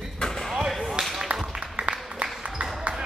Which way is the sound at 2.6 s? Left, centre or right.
Right.